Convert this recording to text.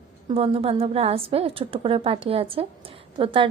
বন্ধু বান্ধবরা আসবে, ছোট্ট করে পার্টি আছে, তো তার।